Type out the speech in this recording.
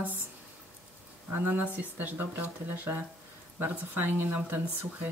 Ananas jest też dobry o tyle, że bardzo fajnie nam ten suchy